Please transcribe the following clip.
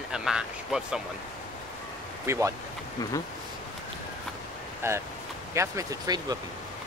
A match with someone. We won. He asked me to trade with him.